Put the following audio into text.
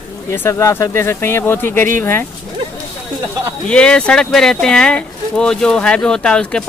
ये सब आप सब देख सकते हैं, ये बहुत ही गरीब हैं, ये सड़क पे रहते हैं, वो जो हाईवे होता है उसके।